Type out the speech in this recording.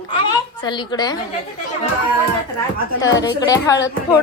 चल इकडे. तर इकडे हळद फोड.